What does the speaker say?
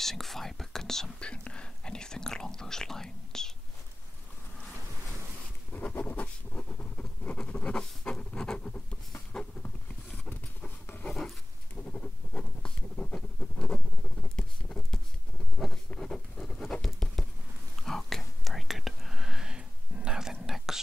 Fiber consumption, anything along those lines? Okay, very good. Now then, next.